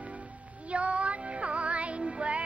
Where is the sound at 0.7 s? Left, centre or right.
Right.